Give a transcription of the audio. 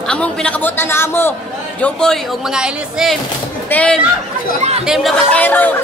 Among pinakabutan na amo, Joboy og mga LSM, Team Labakero.